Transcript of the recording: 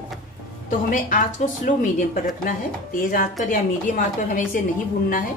तो हमें आंच को स्लो मीडियम पर रखना है, तेज आंच पर या मीडियम आंच पर हमें इसे नहीं भूनना है।